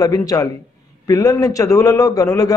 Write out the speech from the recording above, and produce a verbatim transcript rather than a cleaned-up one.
లభించాలి. పిల్లల్ని చదువులలో గనులుగా.